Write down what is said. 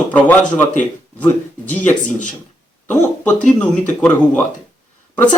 Впроваджувати в діях з іншими. Тому потрібно вміти коригувати. Про це.